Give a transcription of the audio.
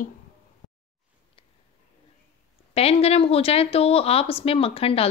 Pan गरम हो जाए तो आप उसमें मक्खन डाल।